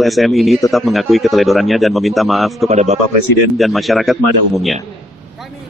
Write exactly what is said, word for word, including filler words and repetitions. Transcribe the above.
S M ini tetap mengakui keteledorannya dan meminta maaf kepada Bapak Presiden dan masyarakat pada umumnya.